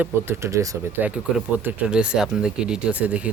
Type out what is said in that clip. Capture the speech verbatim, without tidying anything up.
প্রত্যেকটা ড্রেস হবে। তো এক এক করে প্রত্যেকটা ড্রেসে আপনাদেরকে ডিটেলসে দেখিয়ে।